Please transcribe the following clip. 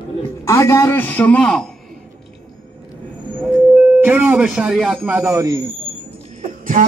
اگر شما جناب شریعتمداری.